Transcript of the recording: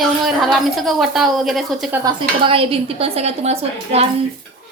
जेवण वगैरे झालं, आम्ही सगळं वटा वगैरे स्वच्छ करत असतो. इथं बघा, हे भिंती पण सगळ्या तुम्हाला स्वच्छ घाण.